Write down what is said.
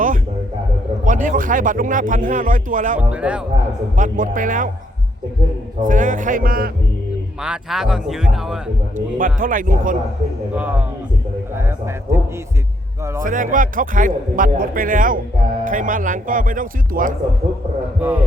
วันนี้เขาขายบัตรลงหน้า1,500ตัวแล้ว หมดไปแล้ว บัตรหมดไปแล้ว จะขึ้นโชว์ แสดงว่าใครมา มาช้าก็ยืนเอาอะ บัตรเท่าไหร่ลุงพล ขึ้นในเวลา 20นาฬิกา อะไร 2 80 ทุ่ม 20ก็100 แสดงว่าเขาขายบัตรหมดไปแล้ว ใครมาหลังก็ไม่ต้องซื้อตั๋ว สดทุกประเภท